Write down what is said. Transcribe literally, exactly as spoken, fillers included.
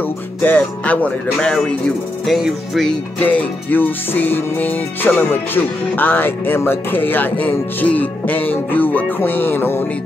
That I wanted to marry you. Every day you see me chilling with you. I am a K I N G and you a queen. Only.